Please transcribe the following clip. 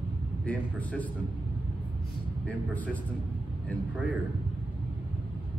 Being persistent. Being persistent in prayer.